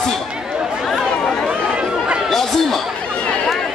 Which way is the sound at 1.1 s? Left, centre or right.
Left.